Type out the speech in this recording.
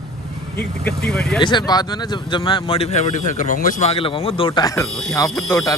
गत्ती बढ़िया। इसे बाद में ना जब मैं मॉडिफाई करवाऊंगा, इसमें आगे लगवाऊंगा 2 टायर, यहाँ पर 2 टायर।